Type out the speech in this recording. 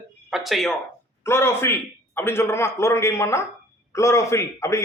பச்சையம். Chlorophyll அப்படின்னு சொல்றோமா? குளோரன்கைமானா chlorophyll அப்படின்னு.